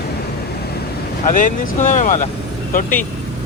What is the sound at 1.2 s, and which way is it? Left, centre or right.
Speech, left.